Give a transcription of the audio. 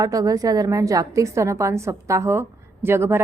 8 August या दरम्यान जागतिक स्तनपान सप्ताह जगभरात.